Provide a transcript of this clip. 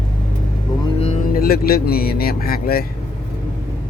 หลุมลึกๆนี่แหนบหักเลย